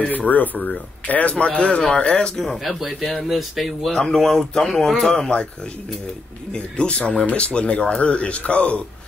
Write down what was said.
For real, for real. Ask my cousin or ask him. That boy down there stay well. I'm the one who told him like, cause you need to do something with him. This little nigga right here is cold.